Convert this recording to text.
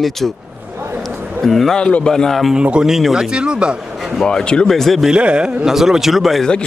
Nicho. Naloba na monoko nini? Na Olingi? Tshiluba. Bon, Tshiluba eza ebele, eh. Nazoloba Tshiluba eza.